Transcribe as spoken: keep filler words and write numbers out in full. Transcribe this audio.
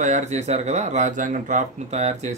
తయారు చేశారు కదా, రాజ్యాంగం డ్రాఫ్ట్ను తయారు చేశారు.